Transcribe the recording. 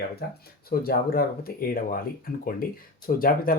జాబితా. So job రాకపోతే ఏడవాలి అనుకోండి. సో జాబితాలో.